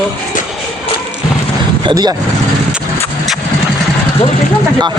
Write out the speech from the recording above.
এদিকে আয়।